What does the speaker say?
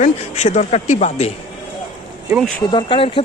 সে দরকারটি বাদে। এবং সে দরকারের ক্ষেত্রে।